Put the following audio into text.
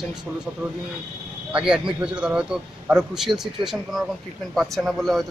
16-17 দিন আগে অ্যাডমিট হয়েছিল, তারা হয়তো আরও ক্রুশিয়াল সিচুয়েশন কোনো রকম ট্রিটমেন্ট পাচ্ছে না বলে হয়তো।